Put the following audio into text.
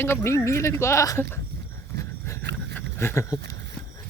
ครับหนีหนีเลยดีกว่า